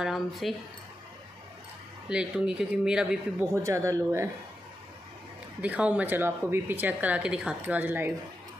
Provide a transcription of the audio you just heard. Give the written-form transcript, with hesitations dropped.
आराम से लेटूंगी क्योंकि मेरा बीपी बहुत ज़्यादा लो है। दिखाऊँ मैं, चलो आपको बीपी चेक करा के दिखाती हूँ आज लाइव।